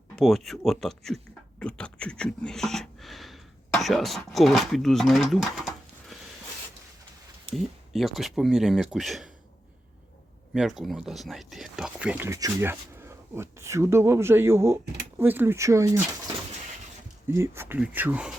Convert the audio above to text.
По цю, отак, чуть, отак, чуть-чуть нижче. Зараз когось піду знайду. І якось поміряємо, якусь мірку треба знайти. Так, виключу я. Отсюда вже його виключаю. І включу.